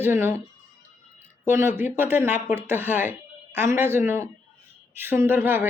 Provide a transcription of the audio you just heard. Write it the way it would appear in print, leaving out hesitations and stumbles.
যেন কোনো বিপদে না পড়তে হয়, আমরা যেন সুন্দরভাবে।